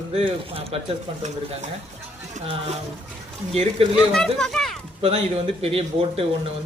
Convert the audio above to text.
வந்து பர்ச்சேஸ் பண்ணிட்டு வந்திருக்காங்க. இங்கே இருக்கிறதுலே வந்து இப்போ தான் இது வந்து பெரிய போட்டு ஒன்று வந்து.